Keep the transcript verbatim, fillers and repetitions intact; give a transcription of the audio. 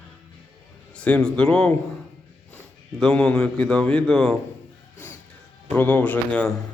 Всім здоров! Давно не викидав відео. Продовження.